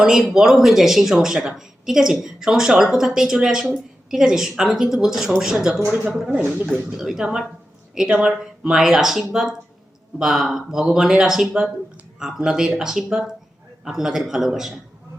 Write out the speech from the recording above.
অনেক বড় হয়ে যায় সেই সমস্যাটা, ঠিক আছে? সমস্যা অল্প থাকতেই চলে আসুন, ঠিক আছে? আমি কিন্তু বলছি সমস্যা যত বড়ই থাকুক না কেন, আমি কিন্তু বের করে দেবো। এটা আমার মায়ের আশীর্বাদ বা ভগবানের আশীর্বাদ, আপনাদের আশীর্বাদ, আপনাদের ভালোবাসা।